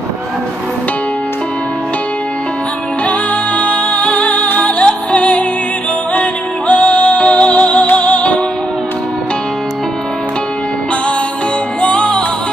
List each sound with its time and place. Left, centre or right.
3.1 s music: left
6.7 s music: left
11.8 s music: centre